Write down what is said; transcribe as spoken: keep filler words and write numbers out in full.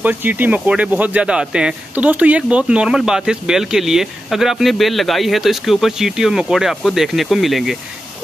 पर चींटी मकोड़े बहुत ज़्यादा आते हैं। तो दोस्तों ये एक बहुत नॉर्मल बात है इस बेल के लिए। अगर आपने बेल लगाई है तो इसके ऊपर चींटी और मकोड़े आपको देखने को मिलेंगे।